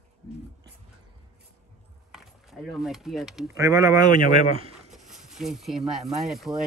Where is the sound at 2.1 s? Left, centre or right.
Centre.